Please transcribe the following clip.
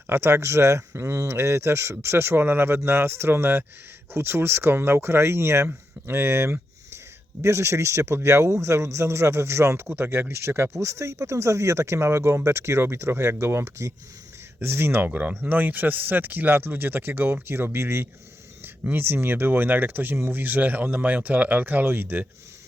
A także też przeszła ona nawet na stronę huculską na Ukrainie. Bierze się liście podbiału, zanurza we wrzątku, tak jak liście kapusty, i potem zawija takie małe gołąbeczki, robi trochę jak gołąbki z winogron. No i przez setki lat ludzie takie gołąbki robili, nic im nie było i nagle ktoś im mówi, że one mają te alkaloidy.